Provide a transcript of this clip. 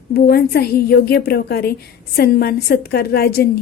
बुवांचाही योग्य प्रकारे सन्मान सत्कार राजननी.